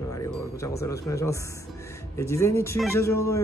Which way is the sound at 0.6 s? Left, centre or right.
Centre.